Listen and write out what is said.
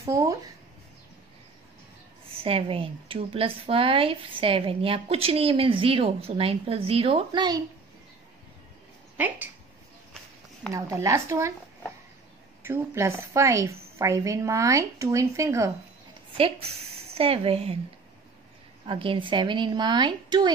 4, 7. 2 plus 5, 7. यहाँ कुछ नहीं है, means 0. So 9 plus 0, 9. Right? Now the last one. 2 plus 5, 5 in mind, 2 in finger. 6, 7. Again 7 in mind, 2 in.